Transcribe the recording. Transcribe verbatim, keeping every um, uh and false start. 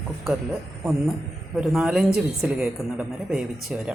കുക്കറിൽ ഒന്ന് ഒരു നാലഞ്ച് വിസിൽ കേൾക്കുന്നിടം വരെ വേവിച്ച് വരാം.